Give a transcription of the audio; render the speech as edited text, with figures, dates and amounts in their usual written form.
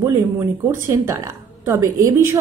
বলে মনে করছেন তারা। তবে এ বিষয়ে।